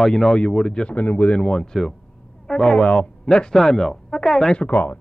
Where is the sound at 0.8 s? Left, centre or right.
Left.